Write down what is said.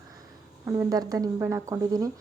ನೋಡಿ, ಒಂದು ಅರ್ಧ ನಿಂಬೆಹಣ್ಣು ಹಾಕ್ಕೊಂಡಿದ್ದೀನಿ.